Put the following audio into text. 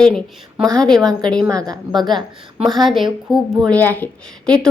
महादेवांकडे मागा. बघा, महादेव खूप भोळे आहेत. ते.